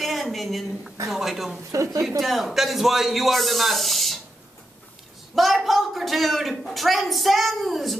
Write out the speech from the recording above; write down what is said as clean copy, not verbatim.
Minion. No, I don't. You don't. That is why you are the master. My pulchritude transcends